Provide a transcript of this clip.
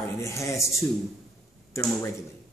And it has to thermoregulate.